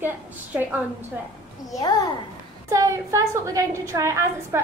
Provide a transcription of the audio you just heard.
Get straight on to it. Yeah. So first what we're going to try, as it's